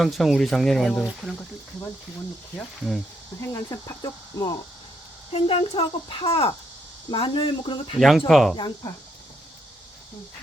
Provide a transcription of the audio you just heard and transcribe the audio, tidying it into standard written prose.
생강청 우리 작년에 만든. 아이고, 그런 것도 그건 기본 넣고요. 응. 생강청 파 쪽 뭐 생강청하고 파, 마늘 뭐 그런 거 다 양파. 넣죠. 양파.